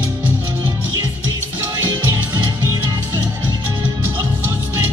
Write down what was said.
Jest disco i bierze miraże. Otwórzmy.